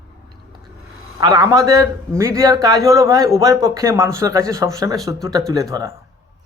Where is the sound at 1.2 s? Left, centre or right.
Centre.